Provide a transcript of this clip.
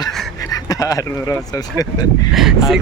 600 subscriber.